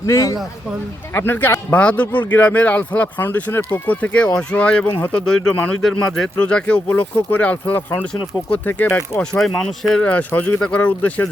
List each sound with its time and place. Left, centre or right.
0.0 s a man's voice: left
1.1 s speech: left
3.2 s speech: left
9.1 s speech: centre
10.0 s speech: centre